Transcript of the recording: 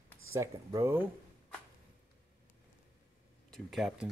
Second row, two captains.